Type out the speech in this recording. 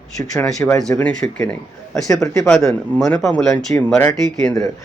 शिक्षणाशिवाय जगणे शक्य नाही, असे प्रतिपादन मनपा मुलांची मराठी केंद्र.